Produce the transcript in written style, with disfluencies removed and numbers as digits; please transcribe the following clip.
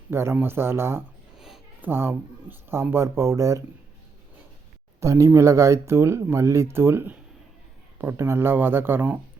Garam masala, sambar powder, தனி மிளகாய்த்தூள், மல்லித்தூள் போட்டு நல்லா வதக்கிறோம்.